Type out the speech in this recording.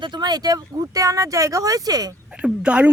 তো তোমার এটা ঘুরতে আনার জায়গা হয়েছে? একটা দারুণ।